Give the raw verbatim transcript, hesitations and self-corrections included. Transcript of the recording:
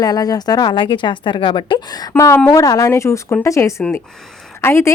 ఎలా చేస్తారో అలాగే చేస్తారు కాబట్టి మా అమ్మ కూడా అలానే చూసుకుంటూ చేసింది. అయితే.